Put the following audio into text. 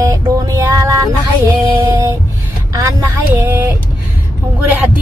Dhuuniyaalaan nahaye, aan nahaye guri haddii.